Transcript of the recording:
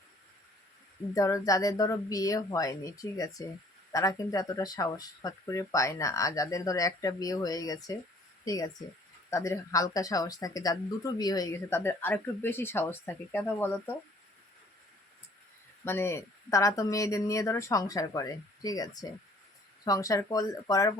ধরো যাদের ধরো বিয়ে হয়নি, ঠিক আছে, তারা কিন্তু এতটা সাহস হট করে পায় না। আর যাদের ধরো একটা বিয়ে হয়ে গেছে, ঠিক আছে, তাদের হালকা সাহস থাকে। যাদের দুটো বিয়ে হয়ে গেছে তাদের আরেকটু বেশি সাহস থাকে। কেন বলো তো? মানে তারা তো মেয়েদের নিয়ে ধরো সংসার করে, ঠিক আছে, সংসার করার।